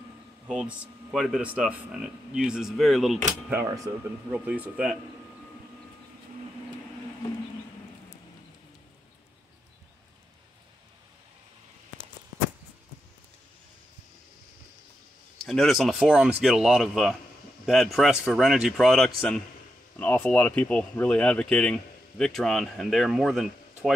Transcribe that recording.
Holds quite a bit of stuff, and it uses very little power, so I've been real pleased with that. I notice on the forums get a lot of bad press for Renogy products, and an awful lot of people really advocating Victron, and they're more than